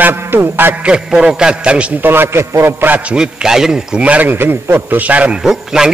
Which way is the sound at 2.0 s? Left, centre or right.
Right.